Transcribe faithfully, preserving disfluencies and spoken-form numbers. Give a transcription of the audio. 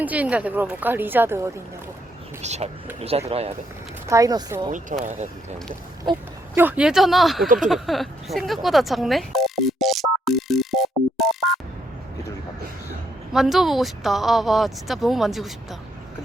현지인들한테 물어볼까? Lizard 어디 있냐고. Lizard, lizard라 해야 돼? Dinosaur. 모니터 해야 되는데? 야, 얘잖아. 어, 깜짝이야. 생각보다 작네. 비둘기 밖에. 만져보고 싶다. 아, 와, 진짜 너무 만지고 싶다.